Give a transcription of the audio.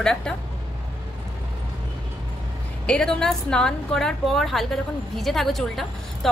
প্রোডাক্টটা। এটা তোমরা স্নান করার পর হালকা যখন ভিজে থাকবে চুলটা,